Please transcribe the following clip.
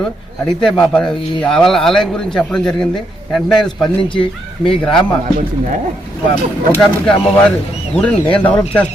అడిగితే మా ఈ ఆలయం గురించి చెప్పడం జరిగింది. వెంటనే ఆయన స్పందించి మీ గ్రామ నూకాంబిక అమ్మవారి గుడిని నేను డెవలప్ చేస్తాను.